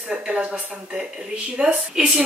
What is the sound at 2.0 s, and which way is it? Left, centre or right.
Speech, centre.